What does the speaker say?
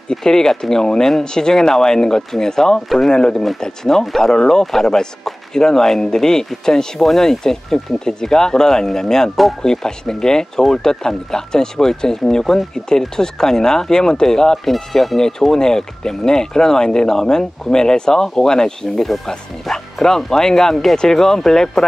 이태리 같은 경우는 시중에 나와 있는 것 중에서 브루넬로 디 몬탈치노, 바롤로, 바르바레스코 이런 와인들이 2015년, 2016 빈티지가 돌아다닌다면 꼭 구입하시는 게 좋을 듯 합니다. 2015, 2016은 이태리 투스칸이나 피에몬테가 빈티지가 굉장히 좋은 해였기 때문에 그런 와인들이 나오면 구매를 해서 보관해 주시는 게 좋을 것 같습니다. 그럼 와인과 함께 즐거운 블랙.